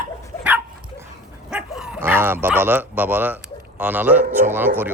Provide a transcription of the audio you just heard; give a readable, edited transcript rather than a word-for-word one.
Ha, babalı, babalı, analı çoğulanı koruyor.